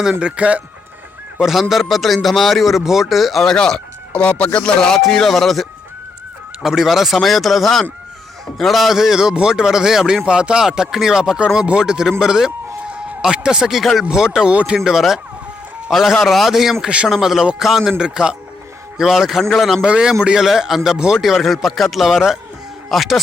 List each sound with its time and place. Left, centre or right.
0.0 s speech: centre
1.4 s a man's voice: centre
3.5 s a man's voice: centre
14.8 s a man's voice: centre